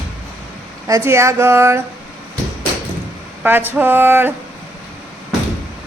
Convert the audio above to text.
હજી આગળ, પાછળ.